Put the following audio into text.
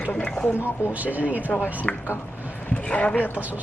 좀 매콤하고 시즈닝이 들어가 있으니까 아라비아따 소스.